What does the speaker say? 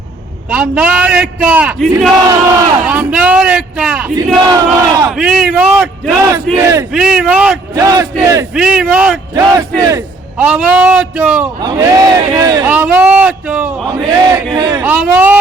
કામદાર એકતા જિંદાબાદ! કામદાર એકતા જિંદાબાદ! We want justice! We want justice! We want justice! आवाज दो! हम एक हैं! आवाज दो! हम एक हैं! आवाज।